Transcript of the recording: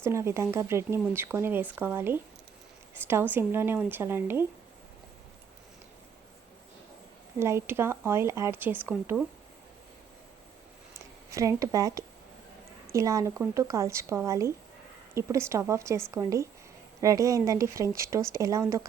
విధంగా బ్రెడ్ని ముంచుకొని వేసుకోవాలి. స్టవ్ సిమ్లోనే ఉంచాలండి. లైట్గా ఆయిల్ యాడ్ చేసుకుంటూ ఫ్రంట్ బ్యాక్ ఇలా అనుకుంటూ కాల్చుకోవాలి. ఇప్పుడు స్టవ్ ఆఫ్ చేసుకోండి. రెడీ అయిందండి ఫ్రెంచ్ టోస్ట్. ఎలా ఉందో.